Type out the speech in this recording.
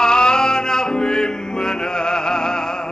Na femmina.